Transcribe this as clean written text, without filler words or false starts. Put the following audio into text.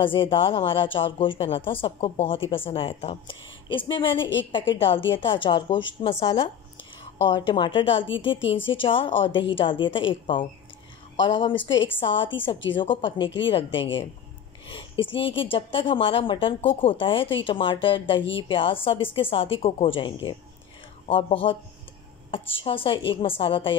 मज़ेदार हमारा अचार गोश्त बना था, सबको बहुत ही पसंद आया था। इसमें मैंने एक पैकेट डाल दिया था अचार गोश्त मसाला और टमाटर डाल दिए थे 3 से 4 और दही डाल दिया था 1 पाव। और अब हम इसको एक साथ ही सब चीज़ों को पकने के लिए रख देंगे, इसलिए कि जब तक हमारा मटन कुक होता है तो ये टमाटर, दही, प्याज सब इसके साथ ही कुक हो जाएंगे और बहुत अच्छा सा एक मसाला तैयार।